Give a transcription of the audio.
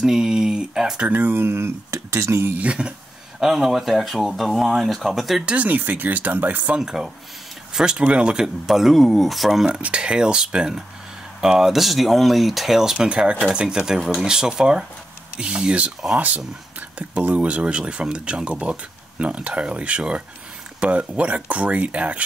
Disney Afternoon, Disney, I don't know what the line is called, but they're Disney figures done by Funko. First, we're going to look at Baloo from TaleSpin. This is the only TaleSpin character I think that they've released so far. He is awesome. I think Baloo was originally from the Jungle Book. Not entirely sure. But what a great action.